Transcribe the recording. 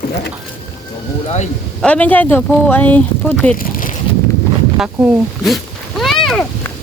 ตัวผู้เลย เอ้ยไม่ใช่ถั่วพูไอ้พูดผิด สาคู